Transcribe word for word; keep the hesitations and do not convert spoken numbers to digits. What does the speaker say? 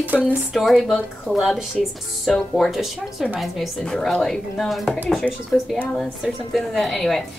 From the Storybook Club. She's so gorgeous. She always reminds me of Cinderella, even though I'm pretty sure she's supposed to be Alice or something like that. Anyway,